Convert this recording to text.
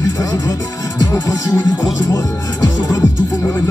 Because your brother, he gon' punch you when you caught your mother. That's what brothers do for one another.